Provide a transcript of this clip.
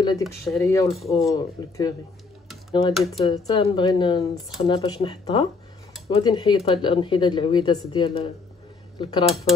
ديك الشعرية والكوري. غادي حتى نبغي نسخنها باش نحطها، وغادي نحيد هاد العويدات ديال الكرافس.